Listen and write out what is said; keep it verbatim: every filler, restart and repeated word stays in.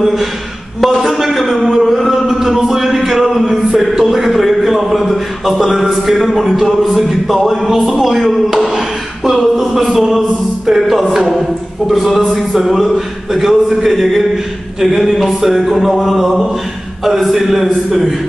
Mátenme que me muero, eh, realmente no sabía ni qué era el insecto que traía aquí en la frente. Hasta le rasqué en el monitor a ver si se quitaba y no se podía, ¿verdad? Bueno, a estas personas tetas o, o personas inseguras, le quiero decir que lleguen, lleguen y no sé, con una buena nada más a decirle este.